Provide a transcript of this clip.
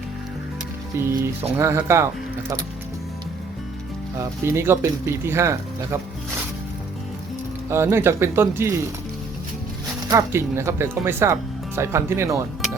ปี 2559 นะครับ ปีนี้ก็เป็นปีที่ 5 นะครับ เนื่องจากเป็นต้นที่ ทาบกิ่งนะครับ แต่ก็ไม่ทราบสายพันธุ์ที่แน่นอนนะ